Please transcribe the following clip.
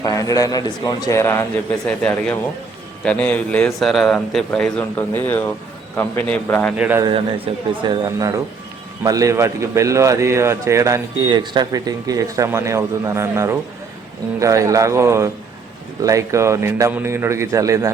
500 అయినా డిస్కౌంట్ చేయరా అని చెప్పేసి అయితే అడిగాము. కానీ లేదు సార్, అది అంతే ప్రైస్ ఉంటుంది, కంపెనీ బ్రాండెడ్ అది అని చెప్పేసి అది అన్నాడు. మళ్ళీ వాటికి బెల్ అది చేయడానికి ఎక్స్ట్రా ఫిట్టింగ్కి ఎక్స్ట్రా మనీ అవుతుందని అన్నారు. ఇంకా ఎలాగో లైక్ నిండా మునిగినోడికి చల్లింది.